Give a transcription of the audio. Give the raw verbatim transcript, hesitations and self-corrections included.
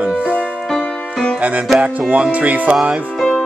And then back to one three five.